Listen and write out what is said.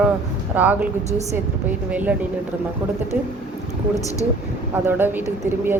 ராகுலுக்கு ஜூஸ் எடுத்துகிட்டு போயிட்டு வெளில நின்றுட்டு இருந்தான். கொடுத்துட்டு குடிச்சிட்டு அதோட வீட்டுக்கு திரும்பியாச்சு.